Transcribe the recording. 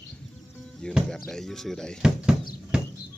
ยืนแบบใดอยู่ซื่อใด